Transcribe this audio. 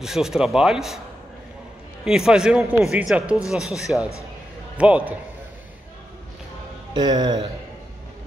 Dos seus trabalhos e fazer um convite a todos os associados. Walter.